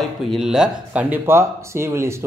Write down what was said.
வாய்ப்பு இல்லை. கண்டிப்பாக சிவி லிஸ்ட்.